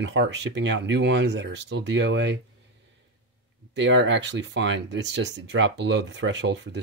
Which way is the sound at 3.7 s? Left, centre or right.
Right.